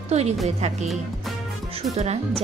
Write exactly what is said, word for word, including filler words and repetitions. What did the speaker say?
তৈরি হয়ে থাকে। সুতরাং।